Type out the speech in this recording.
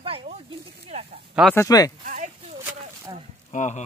हाँ, सच में? हाँ, हाँ।